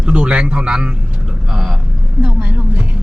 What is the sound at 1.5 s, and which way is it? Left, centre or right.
Speech, centre.